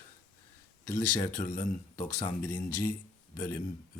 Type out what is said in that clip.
Diriliş Ertuğrul'un 91. bölüm.